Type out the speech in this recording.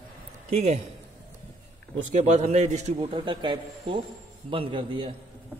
ठीक है। उसके बाद हमने डिस्ट्रीब्यूटर का कैप को बंद कर दिया।